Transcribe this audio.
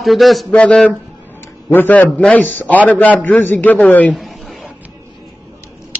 This, brother, with a nice autographed jersey giveaway.